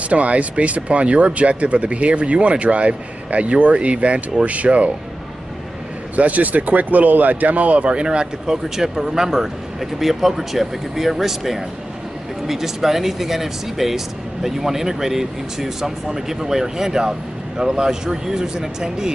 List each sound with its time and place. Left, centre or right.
0.1 s speech: right
6.1 s speech: right; by 19.1 s centre